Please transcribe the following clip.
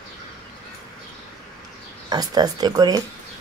আস্তে আস্তে করে।